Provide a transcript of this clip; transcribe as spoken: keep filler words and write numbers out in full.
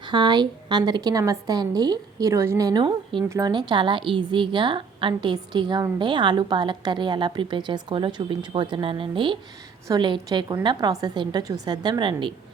Hi అందరికీ నమస్తే అండి. ఈరోజు నేను ఇంట్లోనే చాలా ఈజీగా అండ్ టేస్టీగా ఉండే ఆలు పాలక్ కర్రీ ఎలా ప్రిపేర్ చేసుకోవాలో చూపించబోతున్నానండి. సో లేట్ చేయకుండా ప్రాసెస్ ఏంటో చూసేద్దాం రండి.